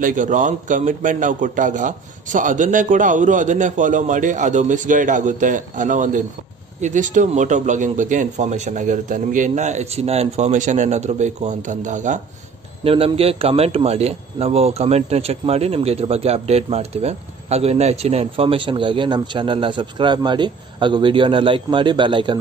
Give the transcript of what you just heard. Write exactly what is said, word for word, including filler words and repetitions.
Like wrong commitment ನಾವು ಕೊಟ್ಟಾಗ so ಅದನ್ನೇ ಕೂಡ ಅವರು ಅದನ್ನೇ ಫಾಲೋ ಮಾಡಿ ಅದು ಮಿಸ್ಗೈಡ್ ಆಗುತ್ತೆ ಅನ್ನೋ ಒಂದು ಇನ್ಫೋ. ಇದಿಷ್ಟು ಮೋಟೋ ಬ್ಲಾಗಿಂಗ್ ಬಗ್ಗೆ ಇನ್ಫಾರ್ಮೇಷನ್ ಆಗಿರುತ್ತೆ. ನಿಮಗೆ ಇನ್ನೂ ಹೆಚ್ಚಿನ ಇನ್ಫಾರ್ಮೇಷನ್ ಏನಾದರೂ ಬೇಕು ಅಂತಂದಾಗ ನೀವು ನಮಗೆ ಕಮೆಂಟ್ ಮಾಡಿ, ನಾವು ಕಮೆಂಟ್ನ ಚೆಕ್ ಮಾಡಿ ನಿಮಗೆ ಇದ್ರ ಬಗ್ಗೆ ಅಪ್ಡೇಟ್ ಮಾಡ್ತೀವಿ. ಹಾಗೂ ಇನ್ನೂ ಹೆಚ್ಚಿನ ಇನ್ಫಾರ್ಮೇಷನ್ಗಾಗಿ ನಮ್ಮ ಚಾನಲ್ನ ಸಬ್ಸ್ಕ್ರೈಬ್ ಮಾಡಿ ಹಾಗೂ ವಿಡಿಯೋನ ಲೈಕ್ ಮಾಡಿ, ಬೆಲ್ ಐಕನ್.